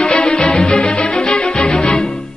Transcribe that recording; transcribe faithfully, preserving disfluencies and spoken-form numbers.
(no speech)